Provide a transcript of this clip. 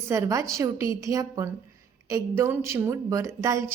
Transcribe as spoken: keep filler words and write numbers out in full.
सर्वात शेवटी इथे आपण एक दोन चिमूटभर दालचिनी.